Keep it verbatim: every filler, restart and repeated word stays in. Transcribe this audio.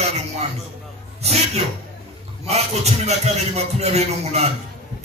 Umwami, sibyo? Marko cumi na kabiri makumyabiri n'umunani.